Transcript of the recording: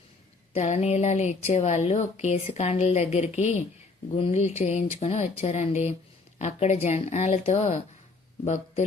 తలనీలాలు ఇచ్చేవాళ్ళు కేశకాండల దగ్గరికి గుండ్లు చేయించుకొని వచ్చారండి. అక్కడ జనాలతో భక్తులు.